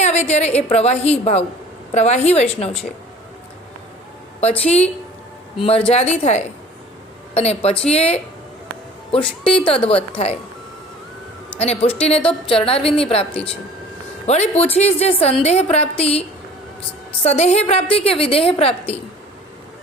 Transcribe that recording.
આવે ત્યારે એ પ્રવાહી ભાવ, પ્રવાહી વૈષ્ણવ છે. પછી મર્જાદી થાય અને પછી એ પુષ્ટિ તદ્વત થાય અને પુષ્ટિને તો ચરણારવિંદની પ્રાપ્તિ છે. વળી પૂછીશ જે સંદેહ પ્રાપ્તિ, સદેહ પ્રાપ્તિ કે વિદેહ પ્રાપ્તિ?